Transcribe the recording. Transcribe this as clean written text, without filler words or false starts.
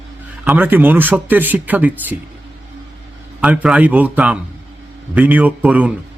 আমরা কি মনুষ্যত্বের শিক্ষা দিচ্ছি? আমি প্রায়ই বলতাম, বিনিয়োগ করুন।